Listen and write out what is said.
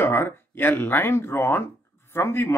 Here, a line drawn from the